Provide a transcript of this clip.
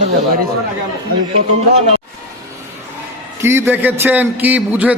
আমি প্রথমবার। কি দেখেছেন, কি বুঝে?